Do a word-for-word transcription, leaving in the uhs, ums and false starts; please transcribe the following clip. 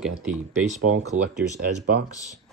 Got the Baseball Collector's Edge box.